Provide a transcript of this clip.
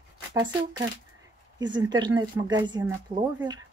Посылка из интернет-магазина Plover.